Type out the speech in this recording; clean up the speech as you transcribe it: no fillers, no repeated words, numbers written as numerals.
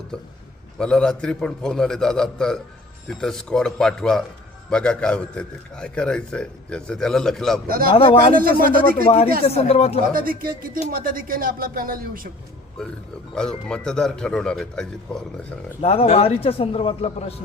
होतं. मला रात्री पण फोन आले, दादा, आता तिथं स्क्वॉड पाठवा, बघा काय होतंय ते. काय करायचंय, ज्याचं त्याला लखला. दादा, वारीच्या संदर्भातला मताधिक्य किती मताधिक्याने आपला पॅनल येऊ शकतो? मतदार ठरवणार आहेत, अजित पवार नाही सांगायला. दादा, वारीच्या संदर्भातला प्रश्न.